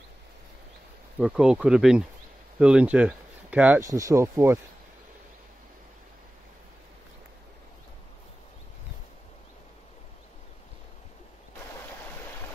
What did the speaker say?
where coal could have been filled into carts and so forth.